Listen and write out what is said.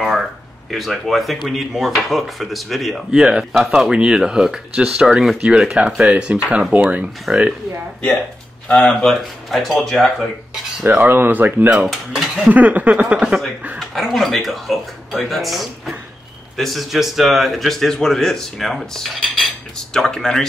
He was like, well, I think we need more of a hook for this video. Yeah, I thought we needed a hook. Just starting with you at a cafe seems kind of boring, right? Yeah. Yeah. But I told Jack, like... Yeah, Arlen was like, no. I was like, I don't want to make a hook. Like, that's... This is just, it just is what it is, you know? It's documentary.